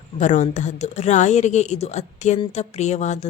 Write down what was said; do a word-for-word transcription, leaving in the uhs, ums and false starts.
ಬರುವಂತಹದ್ದು. ರಾಯರಿಗೆ ಇದು ಅತ್ಯಂತ ಪ್ರಿಯವಾದ.